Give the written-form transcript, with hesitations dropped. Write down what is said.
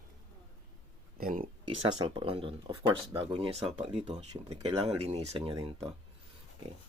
Then, isasalpak lang doon. Of course, bago nyo isalpak dito, syempre, kailangan linisan nyo rin to. Okay.